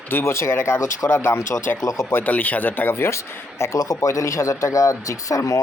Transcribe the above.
2 বছর গাড়ির কাগজ করা, দাম হচ্ছে 1,45,000 টাকা ভিউয়ার্স। 1,45,000 টাকা জিক্সার।